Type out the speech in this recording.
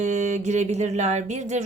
girebilirler. Bir de